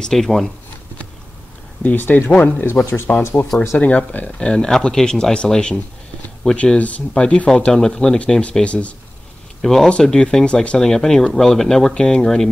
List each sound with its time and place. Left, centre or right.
0.0 s speech: centre
1.8 s speech: left
2.8 s speech: centre
3.2 s speech: left
3.7 s speech: left
4.4 s speech: centre
8.2 s speech: left
9.6 s speech: centre